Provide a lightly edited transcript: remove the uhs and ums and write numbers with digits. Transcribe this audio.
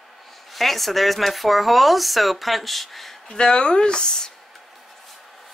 Okay, so there's my 4 holes, so punch those.